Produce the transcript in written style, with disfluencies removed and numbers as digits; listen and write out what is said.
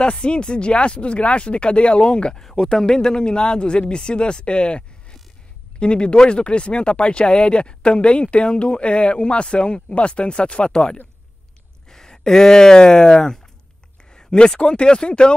Da síntese de ácidos graxos de cadeia longa, ou também denominados herbicidas inibidores do crescimento da parte aérea, também tendo uma ação bastante satisfatória. Nesse contexto, então,